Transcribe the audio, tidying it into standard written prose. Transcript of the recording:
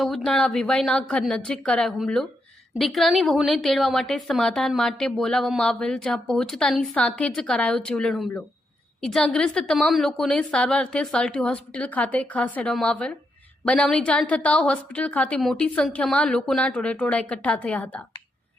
14 નાળા વેવાઈના ઘર નજીક કરાયો હુમલો. દીકરાની વહુને તેડવા માટે સમાધાન માટે બોલાવવામાં આવેલ, જ્યાં પહોંચતાની સાથે જ કરાયો જીવલેણ હુમલો. ઇજાગ્રસ્ત તમામ લોકોને સારવાર અર્થે Sir T hospital ખાતે ખસેડવામાં આવેલ. બનાવની જાણ થતાં હોસ્પિટલ ખાતે મોટી સંખ્યામાં લોકોના ટોળેટોળા એકઠા થયા હતા.